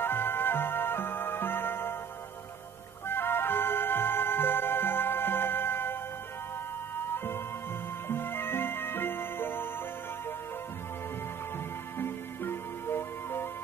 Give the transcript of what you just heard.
(no speech)